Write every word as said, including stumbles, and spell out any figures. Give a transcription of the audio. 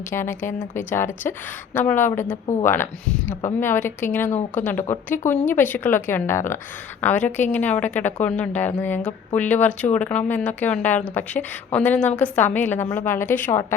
വാങ്ങിക്കാനൊക്കെ എന്നൊക്കെ വിചാരിച്ച് നമ്മൾ അവിടെ നിന്ന് പോവാണ്. അപ്പം അവരൊക്കെ ഇങ്ങനെ നോക്കുന്നുണ്ട്. ഒത്തിരി കുഞ്ഞു പശുക്കളൊക്കെ ഉണ്ടായിരുന്നു. അവരൊക്കെ ഇങ്ങനെ അവിടെ കിടക്കുന്നുണ്ടായിരുന്നു. ഞങ്ങൾക്ക് പുല്ല് പറിച്ചു കൊടുക്കണം എന്നൊക്കെ ഉണ്ടായിരുന്നു. പക്ഷേ ഒന്നിനും നമുക്ക് സമയമില്ല. നമ്മൾ വളരെ ഷോർട്ടായി.